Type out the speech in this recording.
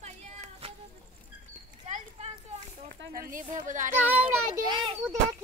संदीप है।